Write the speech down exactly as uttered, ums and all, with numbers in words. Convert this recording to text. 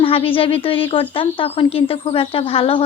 হাবিজাবি তৈরি করতাম তখন কিন্তু খুব একটা ভালো।